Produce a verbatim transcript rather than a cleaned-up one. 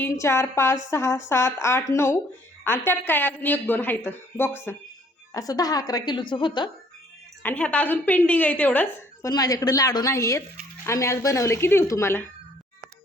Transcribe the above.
तीन, चार, पाच, सहा, सात, आठ, नऊ आणि त्यात काय अजून एक दोन आहेत बॉक्स. असं दहा अकरा किलोचं होतं आणि ह्यात अजून पेंडिंग आहे तेवढंच, पण माझ्याकडे लाडू नाही आहेत. आम्ही आज बनवलं की देऊ तुम्हाला.